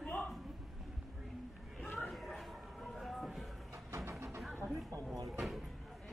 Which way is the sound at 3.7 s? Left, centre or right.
Right.